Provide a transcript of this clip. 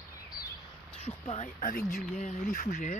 Toujours pareil avec du lierre et les fougères.